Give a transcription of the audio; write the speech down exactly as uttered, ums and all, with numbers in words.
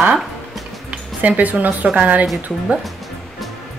Sempre sul nostro canale YouTube.